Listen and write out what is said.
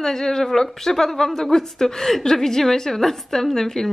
Mam nadzieję, że vlog przypadł Wam do gustu, że widzimy się w następnym filmie.